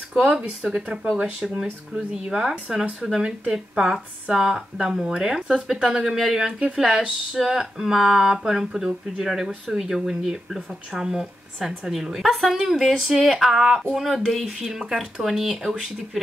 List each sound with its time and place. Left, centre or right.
0.6 s speech: centre
1.4 s speech: centre
6.4 s a woman's voice: centre